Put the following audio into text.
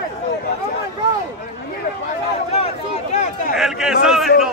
El que sabe, no.